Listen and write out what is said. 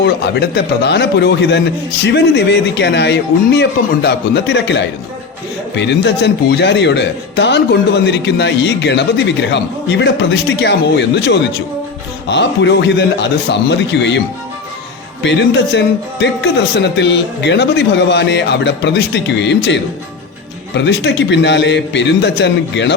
അവിടുത്തെ പ്രധാന പുരോഹിതൻ ശിവന് നിവേദിക്കാനായി ഉണ്ണിയപ്പം ഉണ്ടാക്കുന്ന തിരക്കിലായിരുന്നു. പെരുന്തച്ചൻ പൂജാരിയോട് താൻ കൊണ്ടുവന്നിരിക്കുന്ന ഈ ഗണപതി വിഗ്രഹം ഇവിടെ പ്രതിഷ്ഠിക്കാമോ എന്ന് ചോദിച്ചു. ആ പുരോഹിതൻ അത് സമ്മതിക്കുകയും പെരുന്തച്ചൻ തെക്ക് ദർശനത്തിൽ ഗണപതി ഭഗവാനെ അവിടെ പ്രതിഷ്ഠിക്കുകയും ചെയ്തു. പ്രതിഷ്ഠയ്ക്ക് പിന്നാലെ പെരുന്തച്ചൻ.